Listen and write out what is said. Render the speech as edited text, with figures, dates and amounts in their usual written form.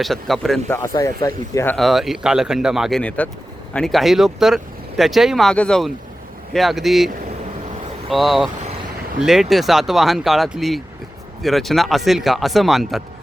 शतकापर्यंत असा याचा कालखंड मागे नेतात. आणि काही लोक तर त्याच्याही मागं जाऊन हे अगदी लेट सातवाहन काळातली रचना असेल का असं मानतात.